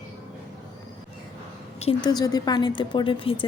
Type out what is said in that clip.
কিন্তু যদি পানিতে পড়ে ভিজে।